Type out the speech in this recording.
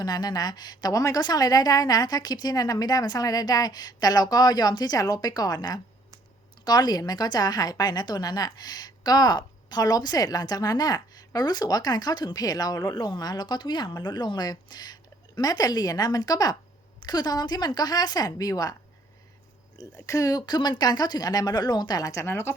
นั้นนะแต่ว่ามันก็สร้างรายได้ได้นะ ถ้าคลิปที่แนะนำไม่ได้มันสร้างรายได้ได้ แต่เราก็ยอมที่จะลบไปก่อนนะ ก็เหรียญมันก็จะหายไปนะตัวนั้นอะ่ะ ก็พอลบเสร็จหลังจากนั้นน่ะ เรารู้สึกว่าการเข้าถึงเพจเราลดลงนะ แล้วก็ทุกอย่างมันลดลงเลย แม้แต่เหรียญนะมันก็แบบ คือทั้งที่มันก็500,000วิวอะ คือมันการเข้าถึงอะไรมาลดลง แต่หลังจากนั้นเราก็